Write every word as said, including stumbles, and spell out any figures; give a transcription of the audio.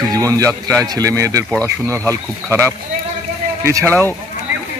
জীবনযাত্রায় ছেলে মেয়েদের পড়াশোনার হাল খুব খারাপ। এছাড়াও।